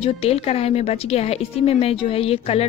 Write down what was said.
जो तेल कढ़ाई में बच गया है इसी में मैं जो है ये कलर।